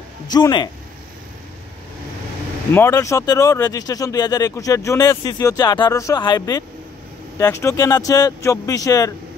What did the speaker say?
জুনে। Model 17, registration 2021-এর জুনে, CC হচ্ছে 1800, hybrid, tax token আছে 24-এর।